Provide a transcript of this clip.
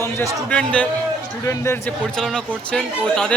যে স্টুডেন্টদের যে পরিচালনা করছেন ও তাদের।